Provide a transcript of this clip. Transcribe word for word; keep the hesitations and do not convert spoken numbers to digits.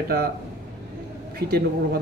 এটা ফিটে।